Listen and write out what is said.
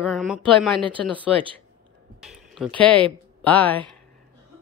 I'm gonna play my Nintendo Switch. Okay, bye.